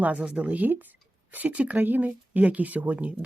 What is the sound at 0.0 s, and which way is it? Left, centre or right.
Speech, right.